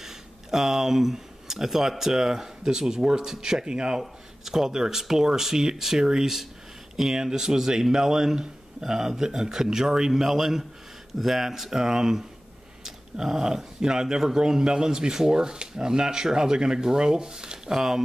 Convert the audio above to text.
I thought this was worth checking out. It's called their Explorer series, and this was a melon, a Kajari melon that, you know, I've never grown melons before. I'm not sure how they're going to grow.